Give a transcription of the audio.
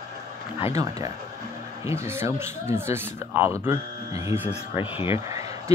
I know it there. He's just so this is Oliver, and he's just right here.